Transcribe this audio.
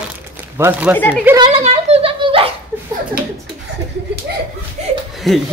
बस बस। इधर इधर लगा, तू।